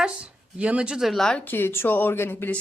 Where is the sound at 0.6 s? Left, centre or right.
Centre.